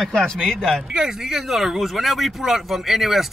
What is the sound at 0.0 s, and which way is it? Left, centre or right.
Speech, centre.